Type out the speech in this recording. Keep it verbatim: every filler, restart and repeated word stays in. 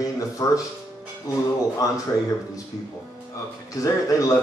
The first little entree here with these people. Okay. Because they they love.